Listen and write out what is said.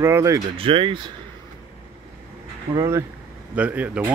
What are they? The J's? What are they? The